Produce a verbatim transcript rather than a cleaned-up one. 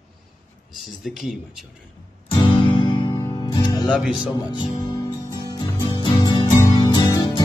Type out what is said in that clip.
This is the key, my children. I love you so much.